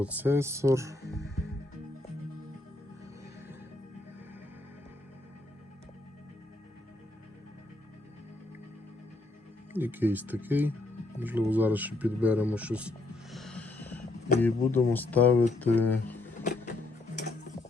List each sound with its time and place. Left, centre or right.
0.0 s speech: centre
9.7 s speech: centre
13.3 s music: centre
14.4 s speech: centre
16.4 s music: left